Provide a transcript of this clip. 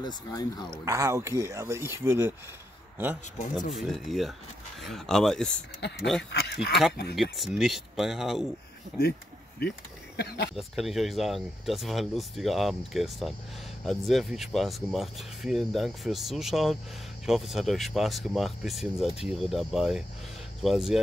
Alles reinhauen. Ah, okay, aber ich würde. Ja, Sponsoring? Hier. Aber ist, ne, die Kappen gibt's nicht bei HU. Nee, nee. Das kann ich euch sagen. Das war ein lustiger Abend gestern. Hat sehr viel Spaß gemacht. Vielen Dank fürs Zuschauen. Ich hoffe, es hat euch Spaß gemacht. Bisschen Satire dabei. Es war sehr